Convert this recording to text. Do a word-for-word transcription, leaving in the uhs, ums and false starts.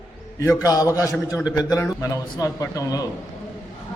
ఈ యొక్క అవకాశం ఇచ్చినటువంటి పెద్దలను. మన హుస్నాబాద్ పట్టణంలో.